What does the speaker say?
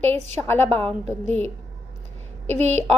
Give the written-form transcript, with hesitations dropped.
Taste చాలా బాగుంటుంది. ఇవి.